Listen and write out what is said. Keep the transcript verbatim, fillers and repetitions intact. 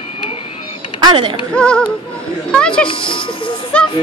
Out of there.